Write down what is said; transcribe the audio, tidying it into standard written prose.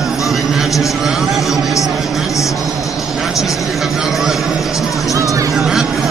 Moving matches around, and you'll be assigned next matches if you have not already. So please return to your mat.